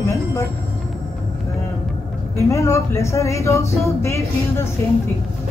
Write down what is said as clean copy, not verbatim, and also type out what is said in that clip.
Women, but women of lesser age also, they feel the same thing.